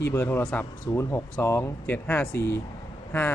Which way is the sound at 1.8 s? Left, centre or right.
Left.